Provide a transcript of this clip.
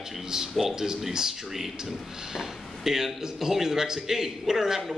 Statues, Walt Disney Street, and the homie in the back said, "Hey, whatever happened to